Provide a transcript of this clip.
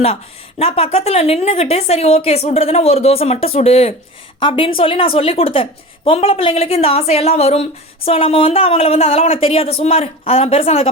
நான் பக்கத்தில் நின்றுக்கிட்டு சரி ஓகே சுடுறதுன்னா ஒரு தோசை மட்டும் சுடு அப்படின்னு சொல்லி நான் சொல்லி கொடுத்தேன். பொம்பளை பிள்ளைங்களுக்கு இந்த ஆசையெல்லாம் வரும். ஸோ நம்ம வந்து அவங்கள வந்து அதெல்லாம் உனக்கு தெரியாது சும்மாரு, அதெல்லாம் பெருசானதுக்கு.